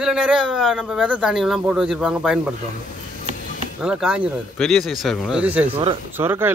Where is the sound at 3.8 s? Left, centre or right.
Centre.